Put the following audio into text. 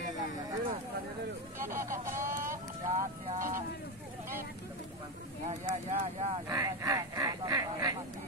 Siap, siap. Ya.